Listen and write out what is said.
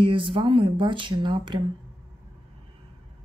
З вами бачу напрям.